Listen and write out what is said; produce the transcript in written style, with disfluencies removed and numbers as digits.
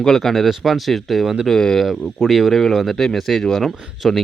உங்களுக்கான response sheet வந்துட்டு கூடிய விரைவில் வந்துட்டு மெசேஜ் வரும். ஸோ.